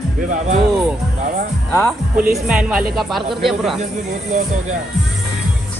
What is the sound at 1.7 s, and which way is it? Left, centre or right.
Music, centre.